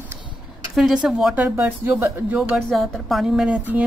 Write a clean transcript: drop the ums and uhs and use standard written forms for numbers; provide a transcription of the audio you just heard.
फिर जैसे water birds, जो बर्ड्स ज़्यादातर पानी में रहती हैं।